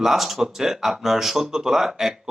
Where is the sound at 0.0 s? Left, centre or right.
Centre.